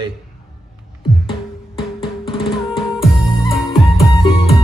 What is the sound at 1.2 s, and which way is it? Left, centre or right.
Music, left.